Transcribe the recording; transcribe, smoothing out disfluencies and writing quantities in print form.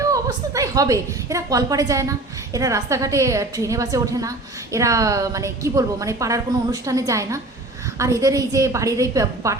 অবস্থা তাই হবে। এরা কলপাড়ে যায় না, এরা রাস্তাঘাটে ট্রেনে বাসে ওঠে না, এরা মানে কি বলবো, মানে পাড়ার কোনো অনুষ্ঠানে যায় না। আর এদের এই যে বাড়ির এই।